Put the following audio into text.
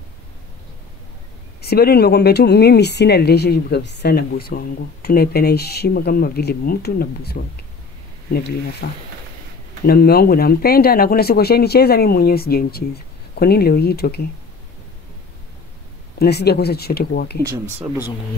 Si bado nimekwambia tu mimi sina relationship kabisa na bosi wangu. Tunaipena heshima kama vile mtu na bosi wake. Na vile inafaa. Na mume wangu nampenda na kuna siku ashanicheza, mimi mwenyewe sijamcheza. Kwa nini leo hii itoke? Na sijakosa chochote kwake. James, hebu zungumza.